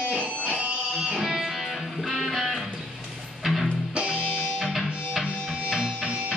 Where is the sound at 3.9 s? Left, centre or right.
Right.